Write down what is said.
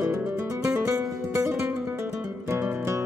(no speech)